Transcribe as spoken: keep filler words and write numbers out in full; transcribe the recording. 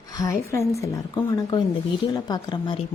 Hi friends, எல்லாருக்கும் வணக்கம். இந்த வீடியோவில் பார்க்குற மாதிரி.